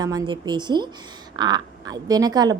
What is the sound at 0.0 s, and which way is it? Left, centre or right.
A woman's voice, centre.